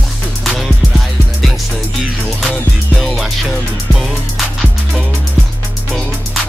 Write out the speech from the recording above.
Tem sangue jorrando e tão achando pouco, pouco, pouco.